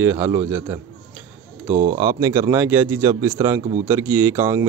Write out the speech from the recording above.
ये हल हो जाता है। तो आपने करना है क्या जी, जब इस तरह कबूतर की एक आंख में।